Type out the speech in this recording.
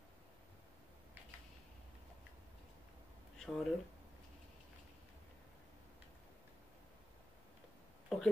Schade. Okay.